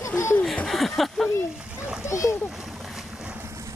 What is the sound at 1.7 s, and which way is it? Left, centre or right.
Splash, centre.